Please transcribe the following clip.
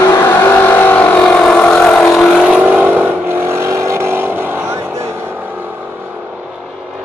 Haydi.